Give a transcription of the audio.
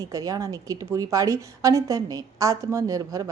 કરિયાણાની કીટ પૂરી પાડી અને તેમને આત્મનિર્ભર.